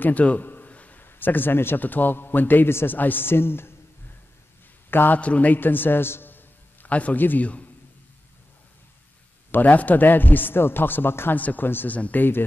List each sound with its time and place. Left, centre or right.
0.0 s a sound: left
1.0 s a man's voice: left
2.7 s speech: left
3.0 s speech: left
4.9 s speech: left
5.2 s a man's voice: left
6.9 s a man's voice: left
7.2 s a man's voice: left
9.5 s a man's voice: left
11.3 s a man's voice: left
11.9 s a man's voice: left